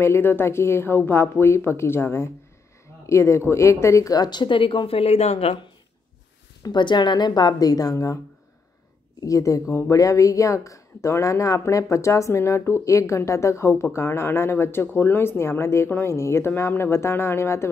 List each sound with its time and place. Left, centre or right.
0.0 s a woman's voice: left
6.6 s a woman's voice: left
9.2 s a woman's voice: left